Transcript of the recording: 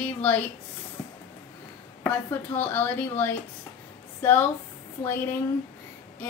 Lights, 5 foot tall LED lights, self-lighting.